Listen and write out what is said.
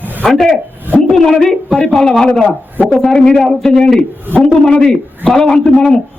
అంటే గుంపు మనది, పరిపాలన వాళ్ళదా? ఒకసారి మీరే ఆలోచన చేయండి. గుంపు మనది, బలవంతు మనము.